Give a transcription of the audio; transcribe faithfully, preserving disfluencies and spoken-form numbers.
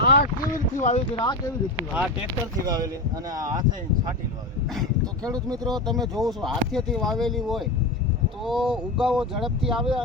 આ કેવી રીતે વાવી છે અને આ કેવી રીતે વાવી? આ ટ્રેક્ટરથી વાવેલી અને આ હાથે છાંટીને વાવેલી. તો ખેડૂત મિત્રો, તમે જોવો છો, હાથેથી વાવેલી હોય તો ઉગાવો ઝડપથી આવે.